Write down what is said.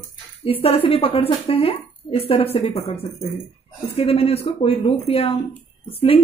इस तरह से भी पकड़ सकते हैं, इस तरफ से भी पकड़ सकते हैं। इसके लिए मैंने उसको कोई लूप या स्लिंग।